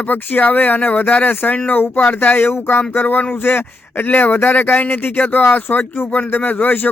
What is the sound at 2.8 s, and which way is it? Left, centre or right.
A man's voice, left.